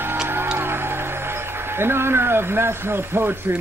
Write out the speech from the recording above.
In honor of National Poetry